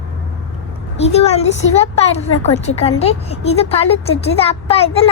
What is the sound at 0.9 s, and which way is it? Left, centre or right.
A woman's voice, centre.